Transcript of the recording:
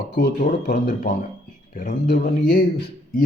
பக்குவத்தோடு பிறந்திருப்பாங்க. பிறந்த உடனேயே.